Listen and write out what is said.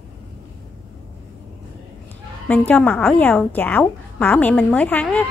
Mình cho mỡ vào chảo, mỡ mẹ mình mới thắng á.